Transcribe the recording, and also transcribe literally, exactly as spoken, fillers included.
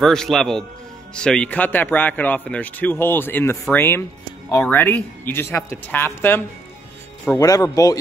Reverse leveled. So you cut that bracket off and there's two holes in the frame already. You just have to tap them for whatever bolt.